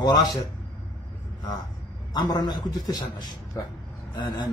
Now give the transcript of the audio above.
Walaasheed Amran waxay ku jirtay 5 cisho.